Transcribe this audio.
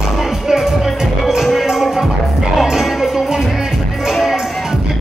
One step, like I never plan, looking like man, the one hand kicking the can.